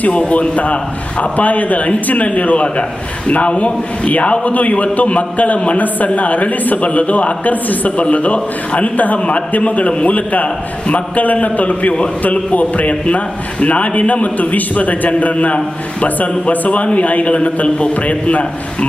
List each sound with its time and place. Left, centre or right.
0.0 s a man's voice: left